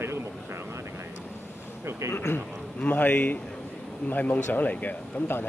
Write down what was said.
係一個夢想啊，定係一個機會啊？唔係夢想嚟嘅，咁但係。